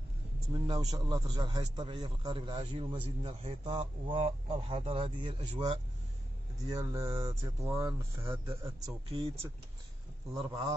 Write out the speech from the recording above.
نتمنى ان شاء الله ترجع الحياة الطبيعية في القريب العاجل ومزيد من الحيطة والحذر. هذه هي الأجواء ديال تطوان في هذا التوقيت الأربعاء.